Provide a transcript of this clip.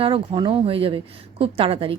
আরও ঘনও হয়ে যাবে খুব তাড়াতাড়ি।